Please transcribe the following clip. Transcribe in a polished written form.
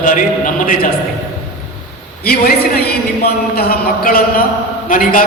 ನಮ್ಮದೇ ಜಾಸ್ತಿ. ಈ ವಯಸ್ಸಿನ ಈ ನಿಮ್ಮಂತಹ ಮಕ್ಕಳನ್ನು ನಾನೀಗಾಗಲೇ.